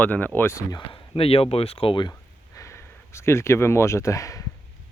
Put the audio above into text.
Осінню не є обов'язковою, оскільки ви можете.